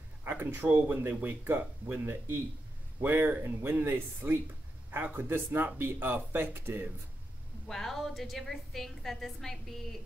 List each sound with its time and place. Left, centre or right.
0.2 s speech: right
7.6 s a woman's voice: centre